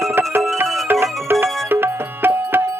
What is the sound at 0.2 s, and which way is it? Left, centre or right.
Music, right.